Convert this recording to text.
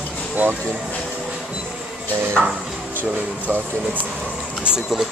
Walking and chilling and talking. Let's take a look.